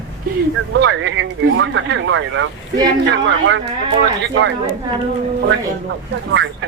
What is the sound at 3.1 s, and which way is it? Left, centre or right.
Speech, right.